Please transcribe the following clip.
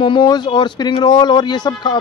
मोमोज और spring roll और ये सब।